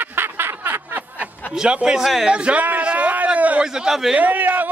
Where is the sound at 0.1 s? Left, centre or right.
Right.